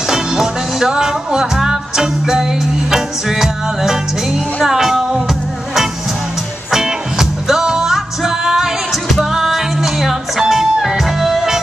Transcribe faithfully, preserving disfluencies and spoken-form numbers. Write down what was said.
One and all will have to face reality now. Though I try to find the answer.